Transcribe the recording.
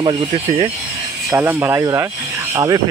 मजबूती से ये कॉलम भराई हो रहा है। अभी।